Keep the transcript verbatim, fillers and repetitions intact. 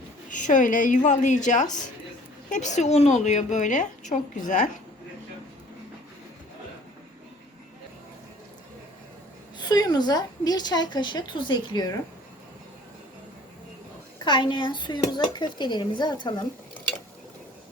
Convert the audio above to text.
Şöyle yuvalayacağız. Hepsi un oluyor böyle. Çok güzel. Suyumuza bir çay kaşığı tuz ekliyorum. Kaynayan suyumuza köftelerimizi atalım.